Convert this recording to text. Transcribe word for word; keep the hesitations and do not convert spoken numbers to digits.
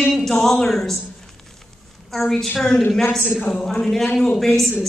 Dollars are returned to Mexico on an annual basis.